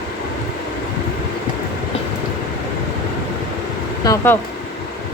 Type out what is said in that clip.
নাও খাও।